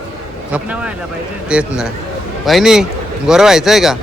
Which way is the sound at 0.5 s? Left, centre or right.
Centre.